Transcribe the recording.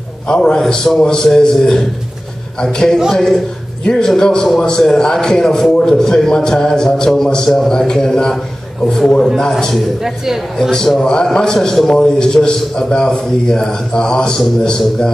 All right, someone says that I can't pay. Years ago, someone said, I can't afford to pay my tithes. I told myself I cannot afford not to. That's it. And so my testimony is just about the awesomeness of God.